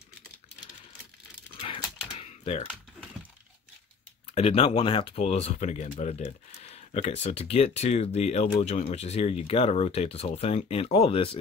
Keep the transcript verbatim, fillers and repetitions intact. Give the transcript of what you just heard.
There. I did not want to have to pull those open again, but I did. Okay, so to get to the elbow joint, which is here, you gotta rotate this whole thing, and all this